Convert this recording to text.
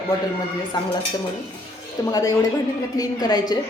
बॉटलमधले चांगलं असतं म्हणून. तर मग आता एवढे भांडे मला क्लीन करायचे.